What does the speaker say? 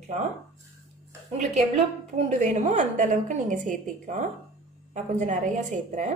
உங்களுக்கு எவ்வளோ பூண்டு வேணுமோ அந்த அளவுக்கு நீங்கள் சேர்த்திக்கலாம். நான் கொஞ்சம் நிறையா சேர்த்துறேன்.